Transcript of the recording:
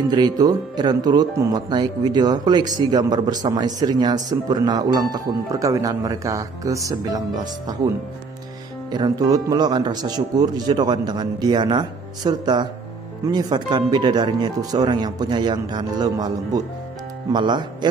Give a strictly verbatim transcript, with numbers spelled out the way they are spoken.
Indri itu, Aaron turut memuat naik video koleksi gambar bersama istrinya sempurna ulang tahun perkawinan mereka ke sembilan belas tahun. Aaron turut meluahkan rasa syukur dijodohkan dengan Diana serta menyifatkan bidadarinya itu seorang yang penyayang dan lemah lembut. Malah,